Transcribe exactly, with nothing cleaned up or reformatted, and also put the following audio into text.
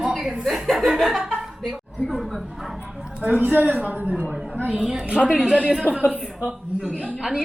아, 여기 이 자리에서 봤는데 뭐. 다들 이 자리에서 봤어. 아니.